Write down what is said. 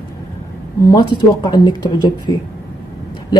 ما تتوقع أنك تعجب فيه.